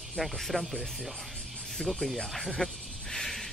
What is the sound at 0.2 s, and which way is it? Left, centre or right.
Speech, centre.